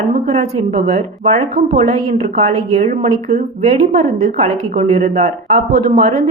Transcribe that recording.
சண்முகராஜ் என்பவர் வழக்கம் போல இன்று காலை 7 மணிக்கு வெடிமருந்து கலக்கிக் கொண்டிருந்தார். அப்போது மருந்து